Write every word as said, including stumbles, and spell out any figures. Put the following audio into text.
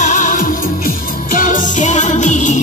多谢你。